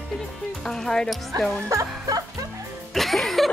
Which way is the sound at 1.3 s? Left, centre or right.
Right.